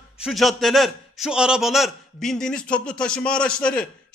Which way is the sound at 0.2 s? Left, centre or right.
Centre.